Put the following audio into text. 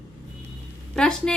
ಪ್ರಶ್ನೆ.